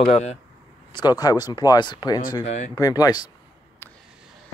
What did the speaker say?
It's got to cut it with some pliers to put in place.